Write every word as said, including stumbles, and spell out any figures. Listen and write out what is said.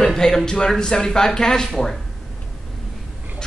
And paid them two hundred seventy-five dollars cash for it.